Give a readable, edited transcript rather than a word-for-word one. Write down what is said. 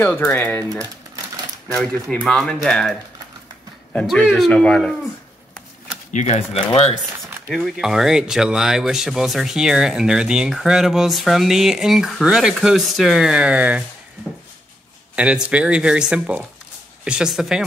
Children. Now we just need mom and dad. And two additional violets. You guys are the worst. All right, July Wishables are here, and they're the Incredibles from the Incredicoaster. And it's very, very simple. It's just the family.